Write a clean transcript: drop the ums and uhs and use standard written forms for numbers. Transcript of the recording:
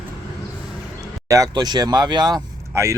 Jak to się mawia, I